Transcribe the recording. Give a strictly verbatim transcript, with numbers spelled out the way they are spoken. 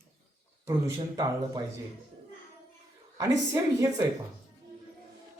प्रदूषण टाळलं पाहिजे. आणि सेम हेच आहे पहा.